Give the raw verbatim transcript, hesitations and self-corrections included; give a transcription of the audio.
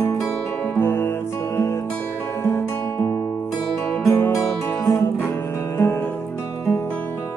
Goder con la mia bella.